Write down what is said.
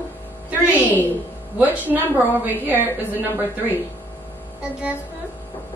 3. Which number over here is the number 3? This one.